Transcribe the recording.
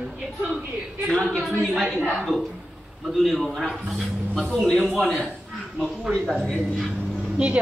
ꯉꯔꯥꯡ ꯀꯦꯞꯁꯨꯜꯒꯤ ꯃꯥꯒꯤ ꯃꯀꯨꯗꯣ ꯃꯗꯨꯅꯦꯕ ꯉꯔꯥꯡ ꯑꯁ ꯃꯇꯣꯡ ꯂꯩꯔꯝꯕ ꯋꯥꯅꯦ, ꯃꯀꯨ ꯑꯣꯏ ꯇꯥꯔꯦ꯫ ꯃꯤ ꯀꯌꯥ?